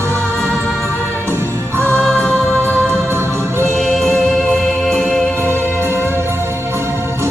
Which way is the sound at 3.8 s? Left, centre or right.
Centre.